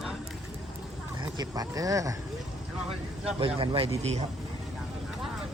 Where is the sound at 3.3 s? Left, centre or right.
Centre.